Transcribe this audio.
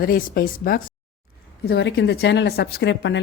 Madurai spice box. இது வரைக்கும் இந்த சேனலை சப்ஸ்கிரைப் பண்ணல.